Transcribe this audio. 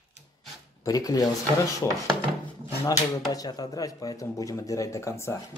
Приклеилось хорошо. Но наша задача отодрать, поэтому будем отдирать до конца.